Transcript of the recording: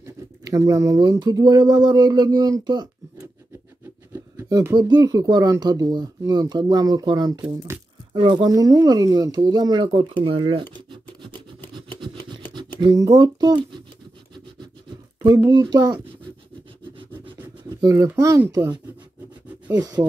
Abbiamo 22 le vavarelle, niente. E per 10 42, niente, abbiamo il 41. Allora, con i numeri niente, vediamo le coccinelle. Lingotto, Pepita, elefante e